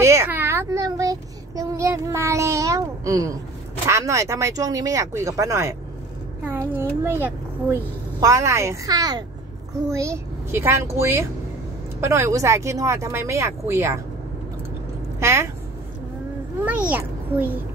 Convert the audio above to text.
ครับโรงเรียนมาแล้ว ถามหน่อยทำไมช่วงนี้ไม่อยากคุยกับป้าหน่อย ตอนนี้ไม่อยากคุย เพราะอะไร ข้าคุย ขี้ข้านคุยป้าหน่อยอุตส่าห์คิดฮอดทำไมไม่อยากคุยอ่ะฮะ ไม่อยากคุย